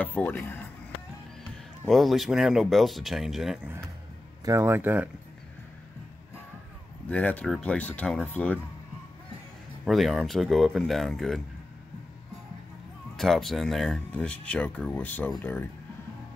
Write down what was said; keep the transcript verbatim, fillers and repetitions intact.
forty. Well, at least we didn't have no belts to change in it. Kinda like that. They'd have to replace the toner fluid for the arm so it'll go up and down good. Top's in there. This joker was so dirty.